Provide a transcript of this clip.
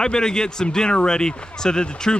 I better get some dinner ready so that the troops